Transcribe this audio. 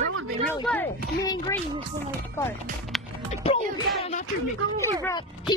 That would be really cool. Me and Green is gonna go. Bro, he ran after me. He ran. He